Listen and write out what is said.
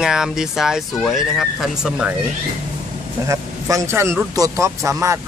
งามดีไซน์สวยนะครับ ทันสมัย นะครับ ฟังก์ชันรุ่นตัวท็อปสามารถ